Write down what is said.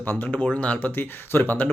12 ബോളിൽ 12.